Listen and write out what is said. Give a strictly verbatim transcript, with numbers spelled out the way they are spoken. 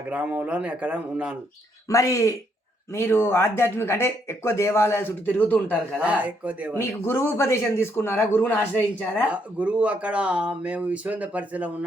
గ్రామంలో అక్కడ ఉన్నాను. మరి మీరు ఆధ్యాత్మిక అంటే ఎక్కువ దేవాలయాల చుట్టూ తిరుగుతూ ఉంటారు కదా, ఆ, ఎక్కువ దేవాలయం. మీకు గురువు ఉపదేశం తీసుకున్నారా? గురువుని ఆశ్రయించారా? ఆ, గురువు అక్కడ మేము విశ్వంత పరిస్థితిలో ఉన్న.